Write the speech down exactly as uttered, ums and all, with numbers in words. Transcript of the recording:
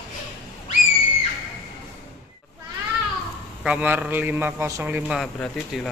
Kamar lima nol lima berarti di